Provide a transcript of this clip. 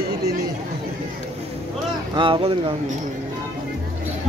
हाँ, आपन काम।